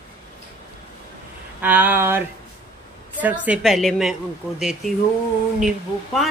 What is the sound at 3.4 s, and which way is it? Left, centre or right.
A woman's voice, centre.